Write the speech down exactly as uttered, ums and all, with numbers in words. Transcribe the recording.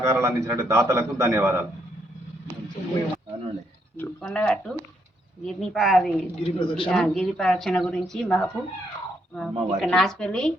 సహకారాలు అందించినట్టు దాతలకు ధన్యవాదాలు. కొండగట్టు గిరి గిరి ప్రదక్షిణ. గిరి ప్రదక్షిణ గురించి మాకు ఇక్కడ నాచుపల్లి.